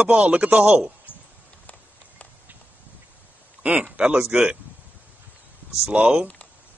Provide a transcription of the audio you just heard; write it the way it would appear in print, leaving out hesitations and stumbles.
The ball, look at the hole. That looks good. Slow.